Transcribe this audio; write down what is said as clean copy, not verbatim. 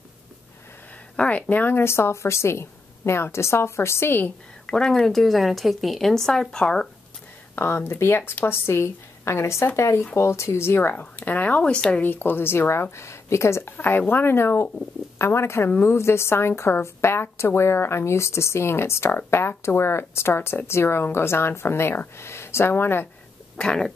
All right, now I'm going to solve for c. Now, to solve for c, what I'm going to do is I'm going to take the inside part, the bx plus c, I'm going to set that equal to 0. And I always set it equal to 0 because I want to kind of move this sine curve back to where I'm used to seeing it start, back to where it starts at 0 and goes on from there. So I want to kind of